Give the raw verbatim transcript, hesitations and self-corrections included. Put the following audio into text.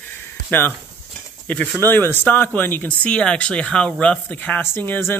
Now, if you're familiar with the stock one, you can see actually how rough the casting is in.